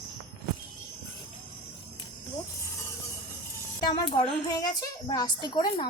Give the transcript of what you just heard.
এটা আমার গরম হয়ে গেছে, এবার আস্তে করে।